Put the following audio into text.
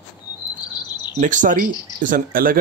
Next saree is an elegant